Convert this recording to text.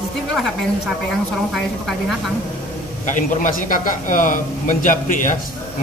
Itu lah sampai yang sorong saya situ kayak binatang. Kak, informasinya kakak menjapri ya.